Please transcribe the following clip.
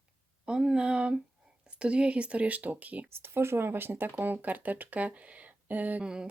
Ona studiuje historię sztuki. Stworzyłam właśnie taką karteczkę.